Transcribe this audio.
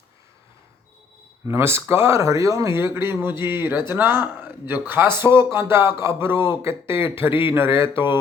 નમસ્કાર, હરિઓમ. હિકड़ी મુંહિંજી રચના जो ખાસો કંદાક અભરો કિતે ઠરી ન રહેતો.